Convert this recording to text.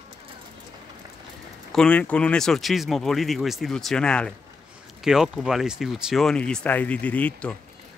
Con un esorcismo politico istituzionale che occupa le istituzioni, gli stati di diritto.